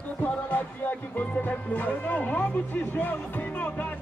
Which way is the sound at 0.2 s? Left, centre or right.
Left.